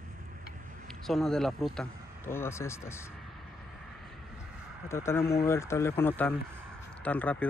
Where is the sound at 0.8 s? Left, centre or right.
Centre.